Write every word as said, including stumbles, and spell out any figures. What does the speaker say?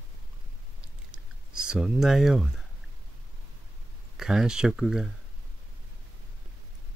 そんなような感触が。